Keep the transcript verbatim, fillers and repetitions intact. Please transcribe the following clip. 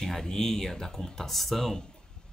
Engenharia, da computação.